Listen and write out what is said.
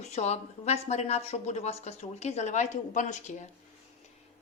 Все, весь маринад, що буде у вас в каструльці, заливайте у баночки.